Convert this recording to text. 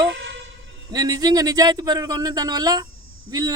నేను నిజంగా నిజాయితీ పరులుగా ఉన్న దానివల్ల వీళ్ళు.